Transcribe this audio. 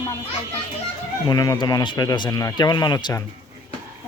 মানুষ পাইতাছি না। মনের মতো মানুষ পাইতেছেন না। কেমন মানুষ চান?